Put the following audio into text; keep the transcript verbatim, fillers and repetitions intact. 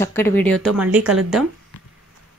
చక్కటి వీడియోతో మళ్ళీ కలుద్దాం.